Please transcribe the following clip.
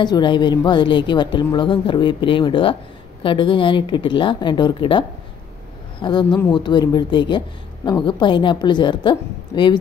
ചൂടായി വരുമ്പോൾ അതിലേക്ക് വറ്റൽമുളകും കറിവേപ്പിലയും ഇടുക. കടുക് ഞാൻ ഇട്ടിട്ടില്ല, വേണ്ടവർക്കിടാം. അതൊന്ന് മൂത്ത് വരുമ്പോഴത്തേക്ക് നമുക്ക് പൈനാപ്പിൾ ചേർത്ത്.